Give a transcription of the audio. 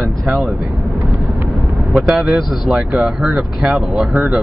Mentality. What that is, is like a herd of cattle, a herd